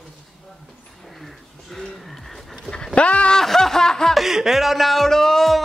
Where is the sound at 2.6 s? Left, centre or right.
Centre.